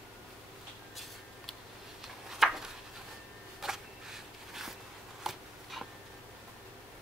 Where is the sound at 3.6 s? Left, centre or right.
Centre.